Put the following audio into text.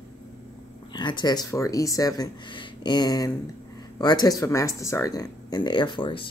I test for E7 I test for Master Sergeant in the Air Force.